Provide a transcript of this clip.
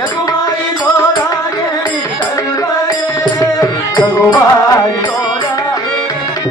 Rakhumai.